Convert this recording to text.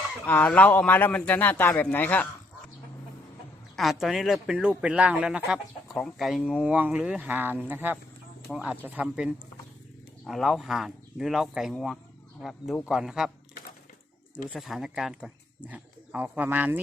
เราออกมาแล้วมันจะหน้าตาแบบไหนครับ ตอนนี้เริ่มเป็นรูปเป็นร่างแล้วนะครับ ของไก่งวงหรือห่านนะครับผมอาจจะทำเป็น เล้าห่านหรือเล้าไก่งวงนะครับ ดูก่อนนะครับ ดูสถานการณ์ก่อนนะฮะเอาประมาณนี้